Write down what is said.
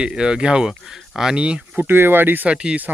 घ्यावं आणि फुटवेवाढीसाठी.